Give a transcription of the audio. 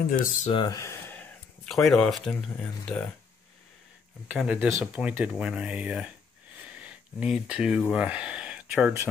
This quite often, and I'm kind of disappointed when I need to charge.